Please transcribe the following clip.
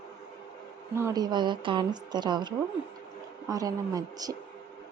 ನೋಡಿ, ಇವಾಗ ಕಾಣಿಸ್ತಾರೆ ಅವರು. ಅವರೇ ನಮ್ಮ ಅಜ್ಜಿ.